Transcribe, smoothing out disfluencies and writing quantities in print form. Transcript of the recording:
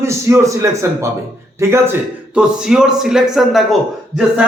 Sure selection পাবে, ঠিক আছে? তো শিওর সিলেকশন দেখো যে স্যার।